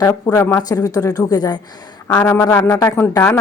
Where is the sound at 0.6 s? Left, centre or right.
Left.